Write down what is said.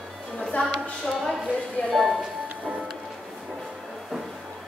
נוצר תקשורת ויש דיאלוג.